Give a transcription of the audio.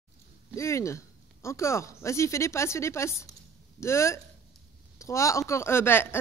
Une. Encore. Vas-y, fais des passes, fais des passes. 2, 3, encore.